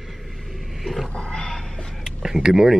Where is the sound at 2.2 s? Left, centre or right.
Centre.